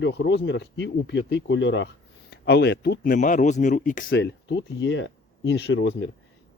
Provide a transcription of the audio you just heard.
Трьох розмірах і у п'яти кольорах. Але тут нема розміру XL, тут є інший розмір.